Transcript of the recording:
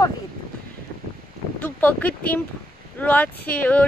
După cât timp luați